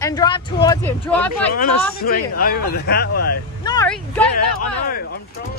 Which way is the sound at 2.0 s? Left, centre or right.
Left.